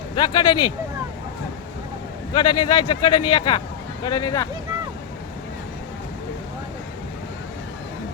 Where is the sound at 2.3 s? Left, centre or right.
Centre.